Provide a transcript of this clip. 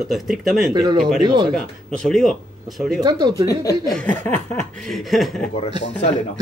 Estrictamente. Pero que paremos acá. Nos obligó, nos obligó. ¿Y tanta autoridad tiene? Sí, como corresponsales nos.